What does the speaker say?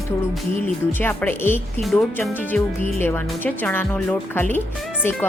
થોડું ઘી લીધું છે. આપણે 1થી 1.5 ચમચી જેવું ઘી લેવાનું છે ચણાનો લોટ ખાલી શેકવા.